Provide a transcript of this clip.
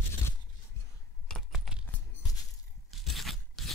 (no speech)